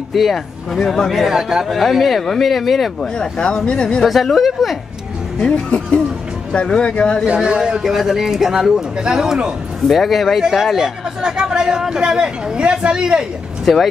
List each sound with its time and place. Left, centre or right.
0.1 s speech: centre
1.1 s speech: centre
3.0 s speech: centre
4.0 s speech: centre
5.7 s speech: left
7.2 s speech: centre
9.8 s speech: centre